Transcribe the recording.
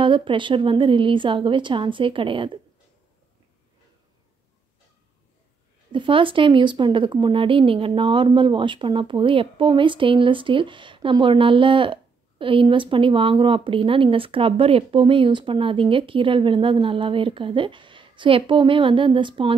Pressure வந்து release ஆகவே சான்ஸே கிடையாது. இது first time use பண்ணுறதுக்கு முன்னாடி நீங்கள் நார்மல் வாஷ் பண்ணால் போதும். எப்போவுமே ஸ்டெயின்லெஸ் ஸ்டீல் நம்ம ஒரு நல்ல இன்வெஸ்ட் பண்ணி வாங்குகிறோம் அப்படின்னா நீங்கள் ஸ்க்ரப்பர் எப்போவுமே யூஸ் பண்ணாதீங்க. கீறல் விழுந்தால் அது நல்லாவே இருக்காது. ஸோ எப்போவுமே வந்து அந்த ஸ்பாஞ்ச்.